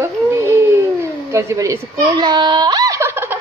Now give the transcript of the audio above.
Kasih balik sekolah.